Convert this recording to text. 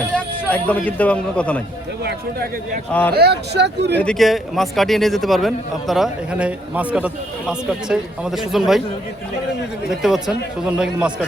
একদমই কিনতে পারবেন, কোনো কথা নাই। আর এদিকে মাছ কাটিয়ে নিয়ে যেতে পারবেন আপনারা। এখানে মাছ কাটছে আমাদের সুজন ভাই, দেখতে পাচ্ছেন সুজন ভাই কিন্তু মাছ।